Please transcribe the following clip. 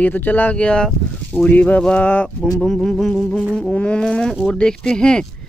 ये तो चला गया। उड़ी बाबा, बुम बुम बुम बुम बुम बुम बुम, और देखते हैं।